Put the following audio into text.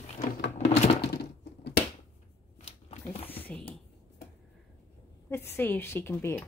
Let's see. Let's see if she can be a